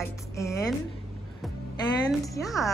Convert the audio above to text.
In, and yeah.